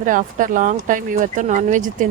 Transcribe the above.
After long time ಇವತ್ತು ನಾನ್ veg.